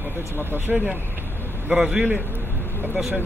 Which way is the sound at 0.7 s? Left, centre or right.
Centre.